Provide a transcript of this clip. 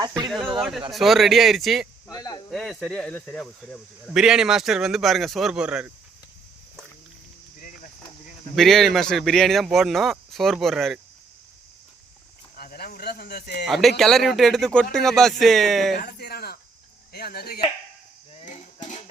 சோறு ரெடி ஆயிருச்சு. ஏய், சரியா இல்ல, சரியா போச்சு, சரியா போச்சு. பிரியாணி மாஸ்டர் வந்து பாருங்க, சோறு போடுறாரு. பிரியாணி மாஸ்டர் பிரியாணி தான் போடணும், சோறு போடுறாரு. அதெல்லாம் விட்றா சந்தோஷ். அப்படியே கிளறி விட்டு எடுத்து கொட்டுங்க பாஸ். வேலை செய்யறானா? ஏய், அந்த இடத்துல.